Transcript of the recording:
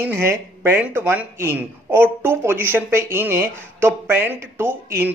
है पेंट 1 इन और 2 पोजीशन पे इन है तो पेंट 2 इन।